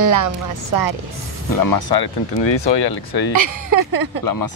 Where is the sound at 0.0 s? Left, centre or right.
Right.